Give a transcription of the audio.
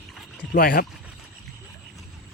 เรียบร้อยครับ